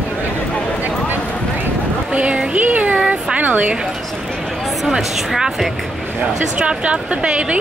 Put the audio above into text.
We're here, finally. So much traffic. Yeah. Just dropped off the baby.